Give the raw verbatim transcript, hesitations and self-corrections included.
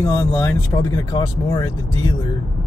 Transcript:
Online, it's probably gonna cost more at the dealer.